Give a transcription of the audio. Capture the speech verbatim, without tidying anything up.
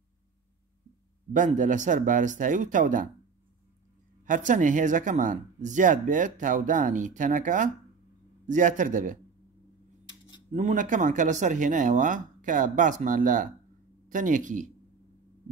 بەندە لەسەر بارستایی و تاودان. هەرچەندێ هێزەکەمان زیاد بێت، تاودانی تەنەکە زیاتر دەبێت. نمونەکەمان کە لەسەر هێنایەوە کە باسمان لە تەنێکی.